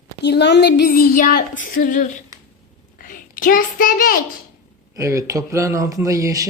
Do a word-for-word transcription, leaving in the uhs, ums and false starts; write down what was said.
Yılan da bizi yer ısırır. Köstebek. Evet, toprağın altında yeşil.